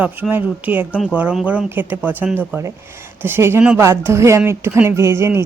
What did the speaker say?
সবসময় রুটি একদম গরম গরম খেতে পছন্দ করে, তো সেই জন্য বাধ্য হয়ে আমি একটুখানি ভেজে নিচ্ছি।